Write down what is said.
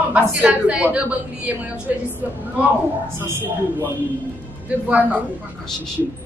Paske la sa e de bang li ye, mwen jwe jis pou Non, sa se devwa nou. Devwa nou. Ou pa ka chèche.